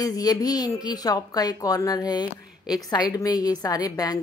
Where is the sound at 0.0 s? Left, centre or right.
Left.